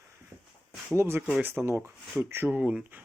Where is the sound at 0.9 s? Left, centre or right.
Right.